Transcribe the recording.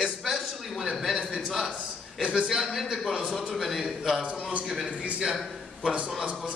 Especially when it benefits us. Especialmente cuando nosotros somos los que benefician cuando son las cosas.